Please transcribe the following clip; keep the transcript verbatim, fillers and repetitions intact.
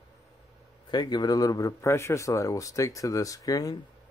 Okay, give it a little bit of pressure so that it will stick to the screen.